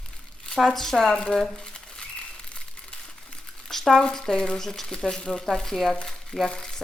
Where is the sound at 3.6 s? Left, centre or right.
Centre.